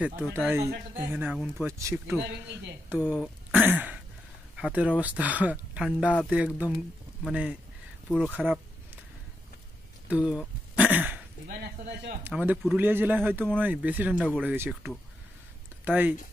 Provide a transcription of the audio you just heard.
তো তাই এখানে আগুন পোয়াচ্ছি একটু। তো হাতের অবস্থা ঠান্ডা হাতে একদম মানে পুরো খারাপ। তো আমাদের পুরুলিয়া জেলায় হয়তো মনে হয় বেশি ঠান্ডা পড়ে গেছে একটু, তাই।